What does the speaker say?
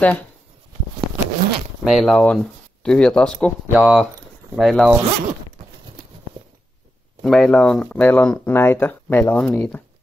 Meillä on tyhjä tasku ja meillä on näitä, meillä on niitä.